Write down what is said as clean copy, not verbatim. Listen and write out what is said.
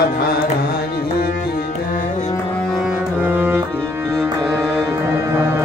रानी की जय, महारानी की जय।